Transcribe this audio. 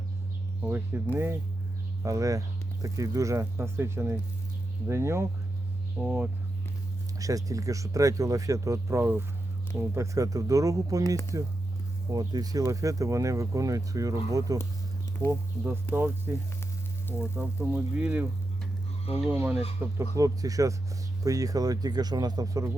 Вихідний, але такий дуже насичений деньок. От. Зараз тільки що третю лафету відправив, ну, так сказати, в дорогу по місцю. От, і всі лафети, вони виконують свою роботу по доставці, от, автомобілів поломаних. Тобто хлопці зараз поїхали, тільки що в нас там 40.